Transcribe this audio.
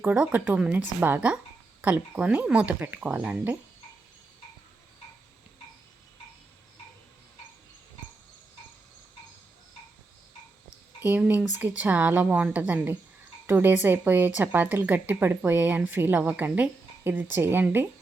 కూడా ఒక 2 మినిట్స్ బాగా కలుపుకొని మూత పెట్టుకోవాలండి. ఈవినింగ్స్కి చాలా బాగుంటుందండి. 2 డేస్ అయిపోయాయి, చపాతీలు గట్టి పడిపోయాయి అని ఫీల్ అవ్వకండి, ఇది చేయండి.